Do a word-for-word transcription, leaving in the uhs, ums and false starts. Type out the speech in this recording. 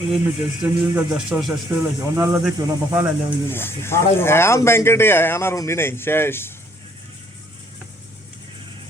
Remittance টেমিটেন্স দেশটা শেষ করে লাগছে অনাল্লা দেখলো না ফালাইলে হয়ে যাবো। এখন ব্যাংকে এখন আর হুন্ডি নেই, শেষ।